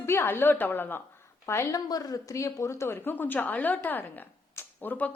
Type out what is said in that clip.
Be alert, அவ்வளோதான். File number 3யை பொறுத்த வரைக்கும் கொஞ்சம் அலர்ட்டாக இருங்க. ஒரு பக்கம்.